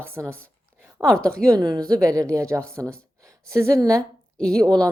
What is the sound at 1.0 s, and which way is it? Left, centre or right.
Speech, right.